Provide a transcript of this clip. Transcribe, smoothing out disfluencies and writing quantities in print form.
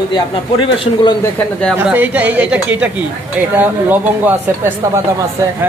যদি আপনার পরিবেশনগুলো দেখেন যে আমরা এটা কি, এটা কি? এটা লবঙ্গ আছে, পেস্তা বাদাম আছে।